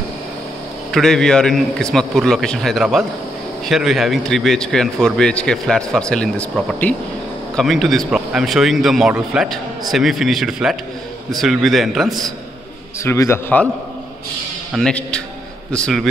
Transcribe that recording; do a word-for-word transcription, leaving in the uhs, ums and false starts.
Today we are in Kismatpur location, Hyderabad. Here we having three B H K and four B H K flats for sale in this property. Coming to this property, I am showing the model flat, semi-finished flat. This will be the entrance, this will be the hall, and next this will be